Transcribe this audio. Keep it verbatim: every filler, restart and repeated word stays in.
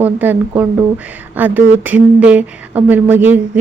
ಅಂತ ಅಂದ್ಕೊಂಡು ಅದು ತಿಂದೆ. ಆಮೇಲೆ ಮಗಿಗೆ.